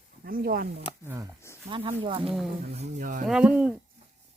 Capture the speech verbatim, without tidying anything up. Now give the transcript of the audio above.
น้ำย้อนบ่ อ่า มันทำย้อน มันทำยอน ว่ามัน